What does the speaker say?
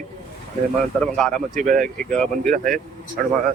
आणि मग नंतर मग आरामाची वेळ, एक मंदिर आहे हनुमान.